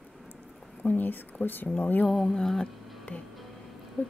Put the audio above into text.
ここに少し模様があって、こ